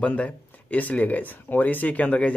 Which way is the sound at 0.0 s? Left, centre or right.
Centre.